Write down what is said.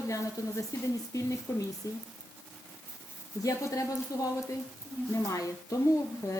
Розглянуто на засіданні спільних комісій. Є потреба заслуговувати? Немає. Тому